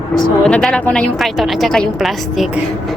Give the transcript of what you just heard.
So, nadala ko na yung karton at saka yung plastic.